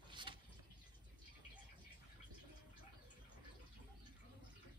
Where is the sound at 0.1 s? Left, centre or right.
Centre.